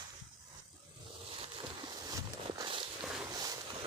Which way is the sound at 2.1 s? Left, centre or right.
Centre.